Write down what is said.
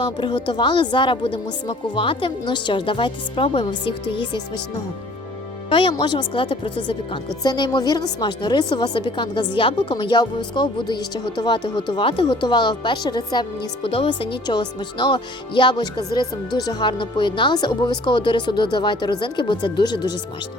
Приготували, зараз будемо смакувати. Ну що ж, давайте спробуємо, всі, хто їсть, їм смачного. Що я можу вам сказати про цю запіканку? Це неймовірно смачно. Рисова запіканка з яблуками. Я обов'язково буду її ще готувати, готувати. Готувала вперше, рецепт мені сподобався, нічого смачного. Яблучка з рисом дуже гарно поєдналися. Обов'язково до рису додавайте родзинки, бо це дуже-дуже смачно.